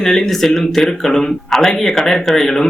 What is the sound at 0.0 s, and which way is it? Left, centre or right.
Speech, centre.